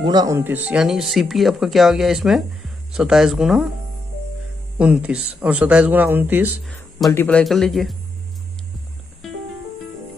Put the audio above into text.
गुना 29, यानी CP आपका क्या आ गया इसमें 27 गुना 29, और 27 गुना 29 मल्टीप्लाई कर लीजिए।